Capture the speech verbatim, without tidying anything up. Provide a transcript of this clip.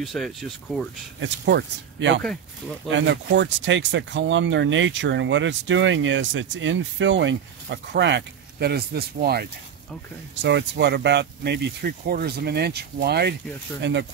You say it's just quartz. It's quartz, yeah. Okay. And the quartz takes a columnar nature, and what it's doing is it's infilling a crack that is this wide. Okay. So it's what, about maybe three quarters of an inch wide? Yes, sir. And the